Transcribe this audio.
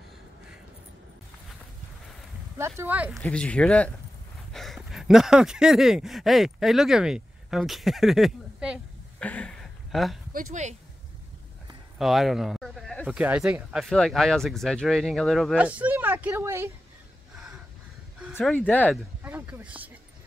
Left or right? Hey, did you hear that? No, I'm kidding. Hey, hey, look at me. I'm kidding. Babe. Huh? Which way? Oh, I don't know. Okay, I feel like Aya's exaggerating a little bit. Oh, Shlima, get away. It's already dead. I don't give a shit.